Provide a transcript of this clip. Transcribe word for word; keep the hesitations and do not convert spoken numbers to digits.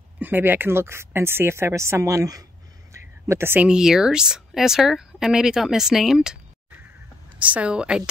Maybe I can look and see if there was someone with the same years as her and maybe got misnamed. So I